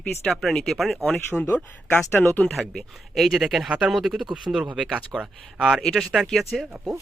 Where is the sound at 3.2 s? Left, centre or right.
Centre.